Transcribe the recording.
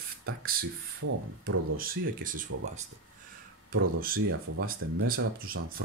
7 ξιφών, προδοσία κι εσείς φοβάστε. Προδοσία φοβάστε μέσα από τους ανθρώπους.